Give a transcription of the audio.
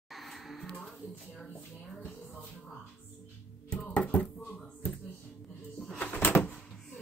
Mark and Charity's marriage is on the rocks. Both are full of suspicion and distrust.